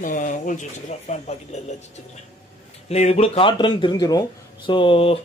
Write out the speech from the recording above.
நான் ஒழிச்சு வச்சுக்கிறேன், ஃபேன் பாக்கெட்டில் இதில் வச்சு வச்சுக்கிறேன். இல்லை இது கூட காட்டுறேன்னு தெரிஞ்சிடும். ஸோ.